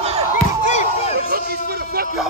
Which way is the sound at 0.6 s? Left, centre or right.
Left.